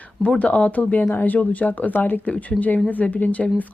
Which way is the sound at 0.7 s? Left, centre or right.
Left.